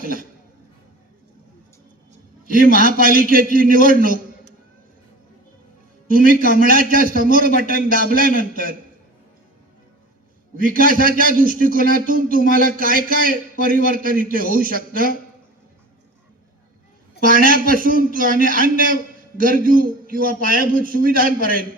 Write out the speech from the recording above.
ही महापालिकेची निवडणूक तुम्ही कमळाच्या समोर बटन दाबल्यानंतर विकासाच्या दृष्टिकोनातून तुम्हाला काय काय परिवर्तन इथे होऊ शकतं, पाण्यापासून आणि अन्य गरजू किंवा पायाभूत सुविधांपर्यंत.